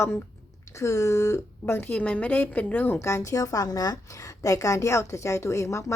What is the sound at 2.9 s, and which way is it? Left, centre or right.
A woman's voice, left.